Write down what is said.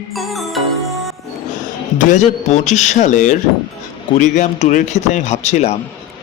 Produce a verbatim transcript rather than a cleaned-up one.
দুই হাজার পঁচিশ সালের কুড়িগ্রাম ট্যুরের ক্ষেত্রে আমি ভাবছিলাম।